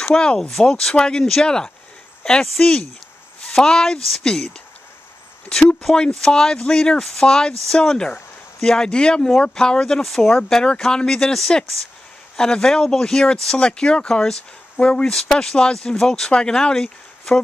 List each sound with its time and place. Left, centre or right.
0.0 s speech: centre
5.5 s speech: centre
10.0 s speech: centre; by 15.1 s left
15.1 s speech: centre